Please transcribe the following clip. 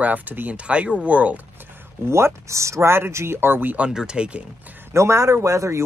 To the entire world. What strategy are we undertaking? No matter whether you